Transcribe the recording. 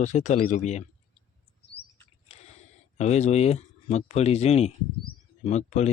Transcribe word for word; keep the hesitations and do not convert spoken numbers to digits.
છેતાલીસ રૂપિયા. હવે જોઈએ મગફળી ઝીણી. મગફળી.